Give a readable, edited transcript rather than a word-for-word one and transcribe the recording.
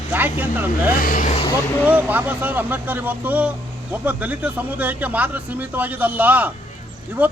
ಯಾಕೆ ಅಂತಂದ್ರೆ, ಇವತ್ತು ಬಾಬಾ ಸಾಹೇಬ್ ಅಂಬೇಡ್ಕರ್ ಇವತ್ತು ಒಬ್ಬ ದಲಿತ ಸಮುದಾಯಕ್ಕೆ ಮಾತ್ರ ಸೀಮಿತವಾಗಿದ್ದಲ್ಲ. ಇವತ್ತು.